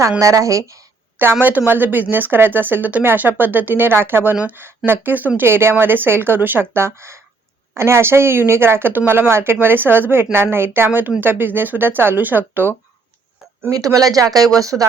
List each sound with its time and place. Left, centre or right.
0.2 s speech: right
1.2 s speech: right
13.7 s speech: right